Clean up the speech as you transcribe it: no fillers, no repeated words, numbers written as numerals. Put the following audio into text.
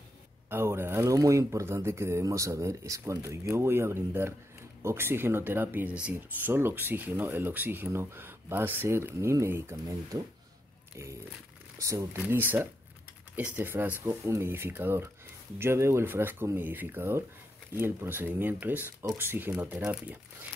Ahora, algo muy importante que debemos saber es cuando yo voy a brindar oxigenoterapia, es decir, solo oxígeno, el oxígeno va a ser mi medicamento, se utiliza este frasco humidificador. Yo veo el frasco humidificador y el procedimiento es oxigenoterapia.